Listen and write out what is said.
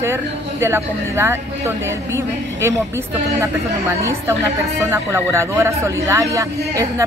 De la comunidad donde él vive, hemos visto que es una persona humanista, una persona colaboradora, solidaria, es una